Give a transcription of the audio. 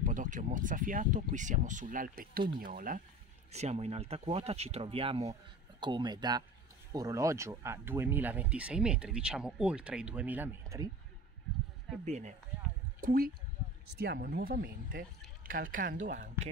D'occhio mozzafiato, qui siamo sull'Alpe Tognola, siamo in alta quota, ci troviamo come da orologio a 2026 metri, diciamo oltre i 2000 metri. Ebbene, qui stiamo nuovamente calcando anche